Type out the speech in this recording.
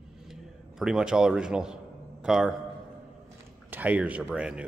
Pretty much all original car. Tires are brand new.